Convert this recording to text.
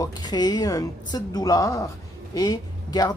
Créer une petite douleur et garder.